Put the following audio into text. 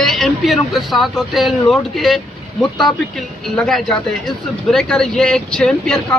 एम्पियरों के साथ होते हैं, लोड के मुताबिक लगाए जाते हैं। इस ब्रेकर ये एक 6 एम्पियर का।